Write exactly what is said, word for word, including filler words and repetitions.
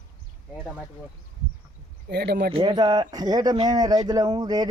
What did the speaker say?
ఏటా ఏటా మేమే రైతులము. రేటు.